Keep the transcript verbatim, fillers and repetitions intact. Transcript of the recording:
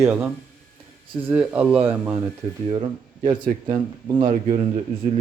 Sizi Allah'a emanet ediyorum. Gerçekten bunları görünce üzülüyorum.